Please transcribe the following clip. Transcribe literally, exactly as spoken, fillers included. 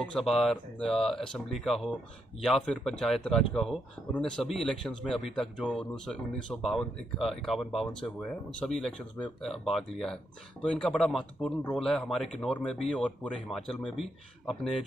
Lok Sabha assembly का हो या फिर पंचायत राज का हो, उन्होंने सभी इलेक्शंस में अभी तक जो उन्नीस सौ बावन इक्यावन बावन से हुए हैं, उन सभी इलेक्शंस में भाग लिया है। तो इनका बड़ा महत्वपूर्ण रोल है हमारे किन्नौर में भी और पूरे हिमाचल में भी अपने।